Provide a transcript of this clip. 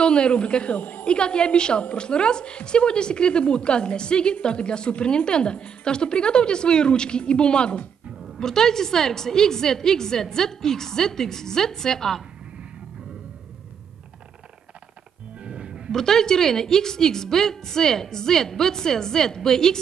Рубрика Help. И как я обещал в прошлый раз, сегодня секреты будут как для Sega, так и для Super Nintendo. Так что приготовьте свои ручки и бумагу. Brutality Сайрекса XZ, XZ, ZX, ZX, ZCA. Brutality Рейна XX, B, C, Z, B, C, Z, B, X.